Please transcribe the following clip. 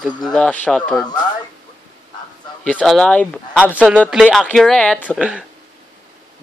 The glass shattered. He's alive. Absolutely accurate.